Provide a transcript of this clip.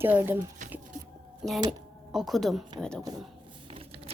Gördüm. Yani okudum. Evet, okudum.